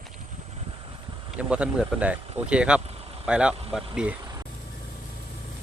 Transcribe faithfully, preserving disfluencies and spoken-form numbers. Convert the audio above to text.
ยังบ่ทันมืดปานใดโอเคครับ ไปแล้วบัดดี